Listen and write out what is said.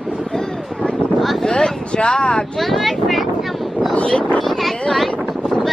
Good job. One of my friends, Looking good.